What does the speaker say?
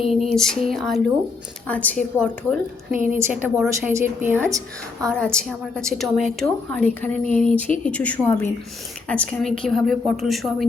নিয়ে নিয়েছি আলু, আছে পটল, নিয়ে নিয়েছি একটা বড় সাইজের পেঁয়াজ, আর আছে আমার কাছে টমেটো, আর এখানে নিয়ে নিয়েছি কিছু সোয়াবিন। আজকে আমি কিভাবে পটল সোয়াবিন।